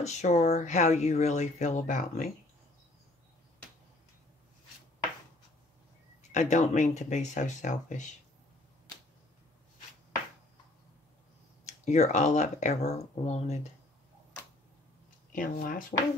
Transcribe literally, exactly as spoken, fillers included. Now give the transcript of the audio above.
Sure how you really feel about me. I don't mean to be so selfish. You're all I've ever wanted. And last one.